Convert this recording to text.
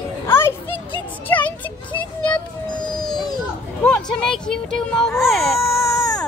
I think it's trying to kidnap me. What, to make you do more work?